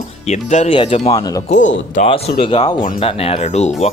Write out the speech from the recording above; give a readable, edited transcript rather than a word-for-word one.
ఇద్దరు యజమానులకు దాసుడుగా ఉండనేరడు.